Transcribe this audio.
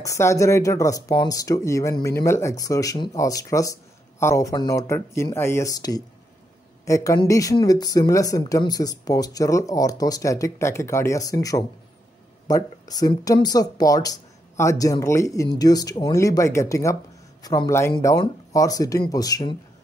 Exaggerated response to even minimal exertion or stress are often noted in IST. A condition with similar symptoms is postural orthostatic tachycardia syndrome. But symptoms of POTS are generally induced only by getting up from lying down or sitting position.